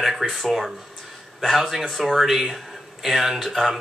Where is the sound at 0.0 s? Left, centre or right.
Centre.